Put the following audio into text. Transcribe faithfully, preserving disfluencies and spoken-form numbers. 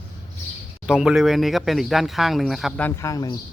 ตรงบริเวณนี้ก็เป็นอีกด้านข้างหนึ่งนะครับ ด้านข้างหนึ่ง